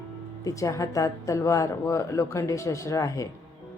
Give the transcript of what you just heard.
तिच्या हातात तलवार व लोखंडी शस्त्र आहे.